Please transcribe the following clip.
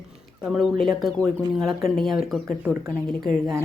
അപ്പോൾ നമ്മൾ ഉള്ളിലൊക്കെ കോഴിക്കുഞ്ഞുങ്ങളൊക്കെ ഉണ്ടെങ്കിൽ അവർക്കൊക്കെ ഇട്ട് കൊടുക്കണമെങ്കിൽ കഴുകാൻ.